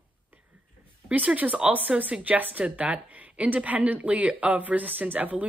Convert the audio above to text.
Research has also suggested that, independently of resistance evolution,